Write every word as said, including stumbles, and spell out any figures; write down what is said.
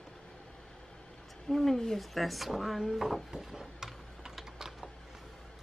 I think I'm gonna use this one.